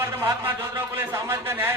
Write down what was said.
మహాత్మా జ్యోతిరావు పూలే సామాజిక న్యాయ.